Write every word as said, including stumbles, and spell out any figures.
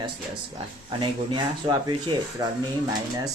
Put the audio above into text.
દસ ઘાત. અને ગુણ્યા શું આપ્યું છે? ત્રણની માઇનસ.